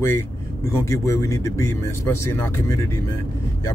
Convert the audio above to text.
Way we gonna get where we need to be, man, especially in our community, man. Y'all.